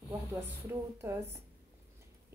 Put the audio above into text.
Guardo as frutas.